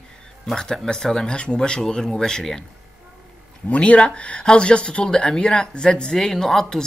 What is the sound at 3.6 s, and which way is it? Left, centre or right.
Speech, left.